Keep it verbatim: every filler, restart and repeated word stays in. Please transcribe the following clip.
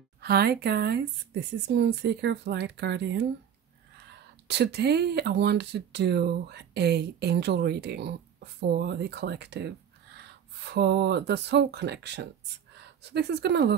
Hi guys, this is Moonseeker of Light Guardian. Today I wanted to do a angel reading for the collective, for the soul connections. So this is gonna look